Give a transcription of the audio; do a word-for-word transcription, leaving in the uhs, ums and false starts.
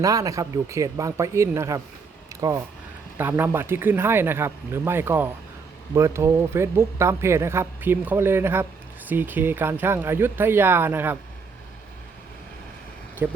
นะนะครับ อยู่เขตบางปะอินนะครับ ก็ตามนามบัตรที่ขึ้นให้นะครับ หรือไม่ก็ เบอร์โทร Facebook ตามเพจนะครับ พิมพ์เข้ามาเลยนะครับ ซี เค การช่างอยุธยานะครับ